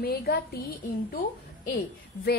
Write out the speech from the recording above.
Omega t into A.